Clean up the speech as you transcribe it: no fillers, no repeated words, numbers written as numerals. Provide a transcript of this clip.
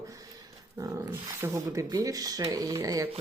Всього буде більше, і я якось.